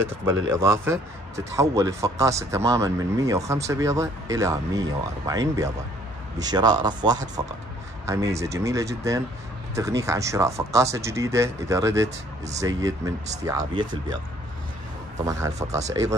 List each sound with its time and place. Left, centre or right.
0.2 s speech: centre
15.7 s speech: right